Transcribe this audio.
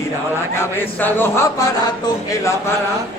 Tirado la cabeza los aparatos, el aparato.